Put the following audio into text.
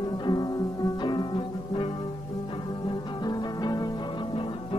(no speech)